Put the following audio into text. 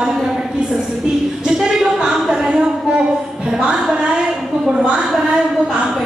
उत्तराखंड की संस्कृति, जितने भी लोग काम कर रहे हैं उनको धनवान बनाए, उनको गुणवान बनाए, उनको काम करने।